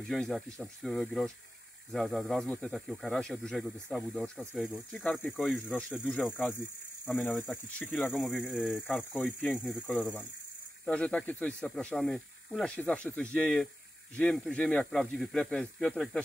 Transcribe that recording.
Wziąć za jakiś tam przysłowiowy grosz, za 2 złote takiego karasia dużego do stawu, do oczka swojego, czy karpie koi już droższe, duże okazy. Mamy nawet taki 3-kilogramowy karp koi, piękny, wykolorowany. Także takie coś zapraszamy. U nas się zawsze coś dzieje. Żyjemy jak prawdziwy preppers. Piotrek też.